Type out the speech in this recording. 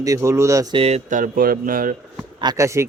হলুদ আছে, তারপর আপনার আকাশি।